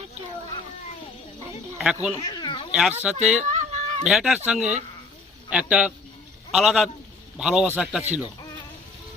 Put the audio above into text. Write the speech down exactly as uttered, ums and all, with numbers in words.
এখন এর সাথে মেয়েটার সঙ্গে একটা আলাদা ভালোবাসা একটা ছিল।